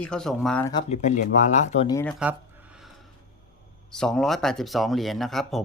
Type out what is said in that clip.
ที่เขาส่งมานะครับหรือเป็นเหรียญวาระตัวนี้นะครับ 282 เหรียญนะครับผม